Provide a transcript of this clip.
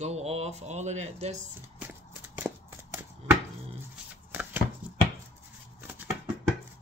Go off, all of that. That's...